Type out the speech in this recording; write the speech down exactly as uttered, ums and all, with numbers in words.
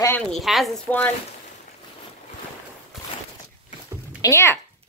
Him, he has this one. And yeah.